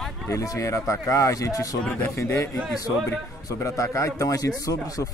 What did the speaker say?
Eles vieram atacar, a gente soube defender e sobre atacar, então a gente soube sofrer.